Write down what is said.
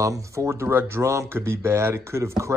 Forward direct drum could be bad. It could have cracked.